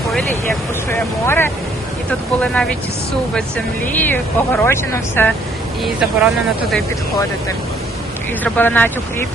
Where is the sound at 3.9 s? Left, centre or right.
Centre.